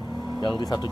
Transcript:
Yang di satu.